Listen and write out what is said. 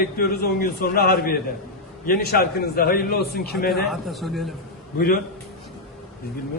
Bekliyoruz 10 gün sonra Harbiye'de. Yeni şarkınızda hayırlı olsun kime ne? Hatta söyleyelim. Buyurun. Biz bilmiyoruz.